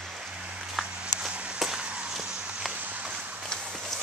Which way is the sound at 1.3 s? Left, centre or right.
Right.